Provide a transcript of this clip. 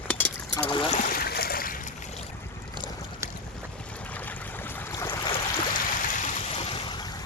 हा बघा.